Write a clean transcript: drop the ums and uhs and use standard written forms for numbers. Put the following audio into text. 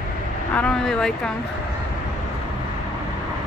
I don't really like them.